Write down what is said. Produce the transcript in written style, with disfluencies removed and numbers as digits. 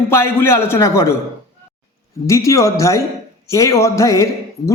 উপায়গুলি আলোচনা করো। দ্বিতীয় অধ্যায়, এই অধ্যায়ের।